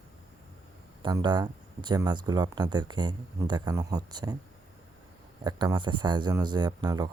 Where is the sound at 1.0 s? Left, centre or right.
Centre.